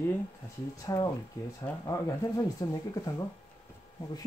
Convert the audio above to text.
다시 차 올릴게요. 자, 아, 여기 안테나 선이 있었네. 깨끗한 거.